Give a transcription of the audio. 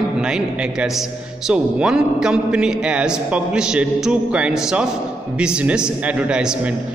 9 acres. So one company has published two kinds of business advertisement.